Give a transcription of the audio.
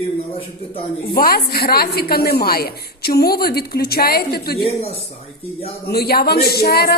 На ваше питання. У вас графіка немає. Чому ви відключаєте тоді? Графік є на сайті. Я вам Ну я вам ще третій раз.